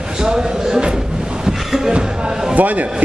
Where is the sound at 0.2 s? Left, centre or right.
Centre.